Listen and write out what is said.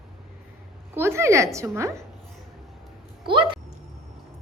কোথায় যাচ্ছ মা? কোথায়?